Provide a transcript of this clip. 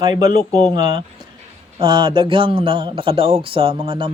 Kahibalo ko nga daghang na nakadaog sa mga.